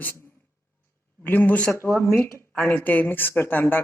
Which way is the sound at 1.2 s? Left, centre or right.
Left.